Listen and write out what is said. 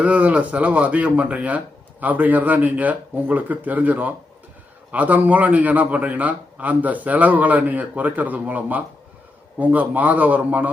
எதில் செலவு அதிகம் பண்ணுறீங்க அப்படிங்கிறத நீங்கள் உங்களுக்கு தெரிஞ்சிடும். அதன் மூலம் நீங்கள் என்ன பண்ணுறீங்கன்னா அந்த செலவுகளை நீங்கள் குறைக்கிறது மூலமாக உங்கள் மாத வருமானம்.